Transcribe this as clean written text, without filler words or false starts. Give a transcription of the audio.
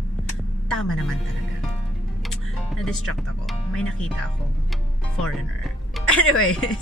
Tama naman talaga. Na-distract ako. May nakita akong foreigner. Anyways.